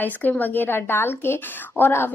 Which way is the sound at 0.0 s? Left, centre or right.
Left.